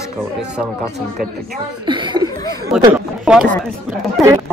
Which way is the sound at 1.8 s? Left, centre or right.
Centre.